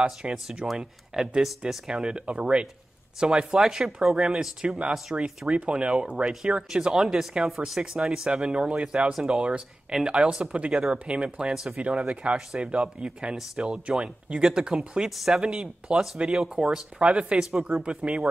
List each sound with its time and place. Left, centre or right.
0.0 s speech: right
0.7 s speech: centre
6.7 s speech: centre
15.0 s speech: centre
15.4 s speech: centre